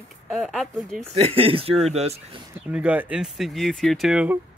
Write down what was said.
Apple juice. It sure does. And we got instant use here too.